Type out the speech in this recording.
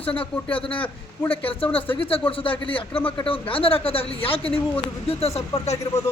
ಕೊಟ್ಟು ಅದನ್ನ ಕೂಡ ಕೆಲಸವನ್ನು ಸ್ಥಗಿತಗೊಳಿಸೋದಾಗಲಿ, ಅಕ್ರಮ ಕಟ್ಟಡ ಒಂದು ಬ್ಯಾನರ್ ಹಾಕೋದಾಗಲಿ, ಯಾಕೆ ನೀವು ಒಂದು ವಿದ್ಯುತ್ ಸಂಪರ್ಕ ಆಗಿರ್ಬೋದು.